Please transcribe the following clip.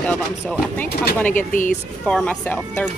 Of them. So I think I'm going to get these for myself. They're